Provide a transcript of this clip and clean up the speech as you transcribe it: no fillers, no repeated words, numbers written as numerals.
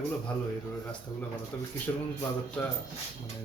এগুলো ভালো, এই রাস্তাগুলো ভালো, তবে কিশোরগঞ্জ বাজারটা মানে।